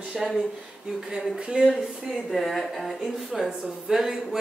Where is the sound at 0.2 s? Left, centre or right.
Centre.